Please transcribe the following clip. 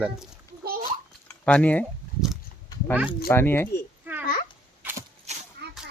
पाणी आहे, पाणी, पाणी आहे.